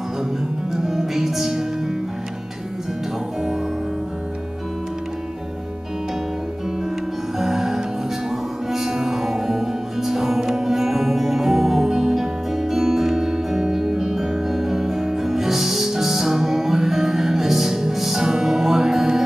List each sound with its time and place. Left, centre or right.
0.7 s music: centre
7.3 s music: centre